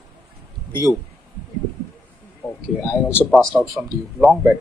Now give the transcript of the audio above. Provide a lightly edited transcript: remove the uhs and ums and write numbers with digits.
DU. Okay, I also passed out from DU long back.